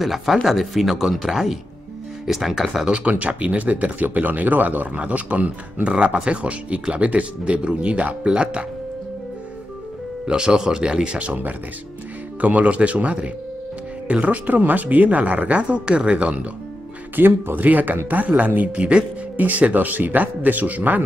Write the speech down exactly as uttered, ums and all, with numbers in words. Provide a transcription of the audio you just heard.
De la falda de fino contray. Están calzados con chapines de terciopelo negro adornados con rapacejos y clavetes de bruñida plata. Los ojos de Alisa son verdes, como los de su madre. El rostro más bien alargado que redondo. ¿Quién podría cantar la nitidez y sedosidad de sus manos?